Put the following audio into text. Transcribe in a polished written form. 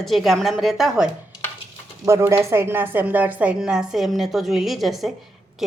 જે ગામડામાં રહેતા હોય, બરોડા સાઈડના હશે, અમદાવાદ સાઈડના હશે, એમને તો જોયેલી જ હશે. કે.